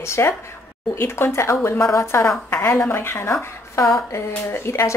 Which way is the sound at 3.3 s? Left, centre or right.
Left.